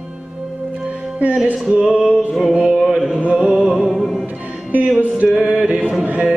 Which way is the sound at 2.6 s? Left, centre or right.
Centre.